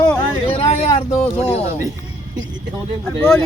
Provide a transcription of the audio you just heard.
13,200।